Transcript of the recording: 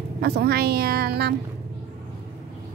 Mã số 25.